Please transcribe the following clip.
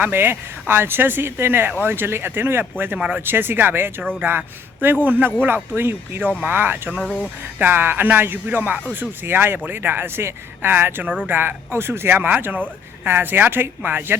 မယ်အာ Chelsea အသင်းနဲ့ Orange အသင်းတို့ရဲ့ပွဲစဉ်မှာတော့ Chelsea ကပဲကျွန်တော်တို့ဒါသွင်းဂိုး2ဂိုးလောက်သွင်းယူပြီးတော့မှကျွန်တော်တို့ဒါအနိုင်ယူပြီးတော့မှအုပ်စုဇယားရဲ့ပေါ့လေဒါအဆင့်ကျွန်တော်တို့ဒါအုပ်စုဇယားမှာကျွန်တော်ဇယားထိပ်မှာရက်